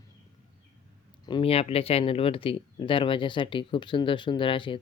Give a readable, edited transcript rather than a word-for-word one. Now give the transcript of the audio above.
मी आपल्या चॅनलवरती दरवाजासाठी खूप सुंदर सुंदर असे.